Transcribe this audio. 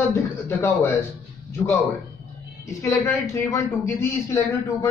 धका हुआ है, झुका हुआ है। इसकी इलेक्ट्रॉनिक 3.2 की थी, इसकी इलेक्ट्रॉनिक।